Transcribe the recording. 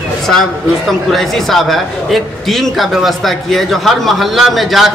साहब रुस्तम कुरैशी साहब है, एक टीम का व्यवस्था की है जो हर मोहल्ला में जा।